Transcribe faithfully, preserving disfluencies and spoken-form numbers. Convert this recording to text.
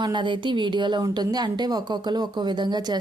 అన్నదైతే వీడియోలో ఉంటుంది. అంటే ఒక్కొక్కరు ఒక్కో విధంగా చేస్తారు.